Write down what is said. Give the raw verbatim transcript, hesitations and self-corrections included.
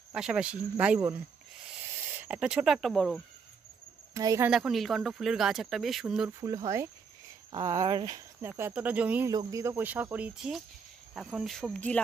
পাশাপাশি ভাই বোন, একটা ছোট একটা বড়। এখানে দেখো নীলকণ্ঠ ফুলের গাছ, একটা বেশ সুন্দর ফুল হয়। আর দেখো এতটা জমি লোক দিয়ে তো পরিষ্কার করিয়েছি, এখন সবজি।